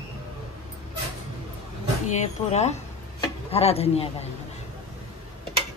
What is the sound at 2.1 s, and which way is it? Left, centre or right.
Speech, left.